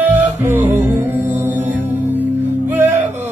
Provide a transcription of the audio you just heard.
Whoa.